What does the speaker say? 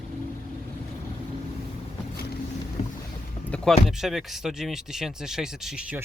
Dokładny przebieg 109 638.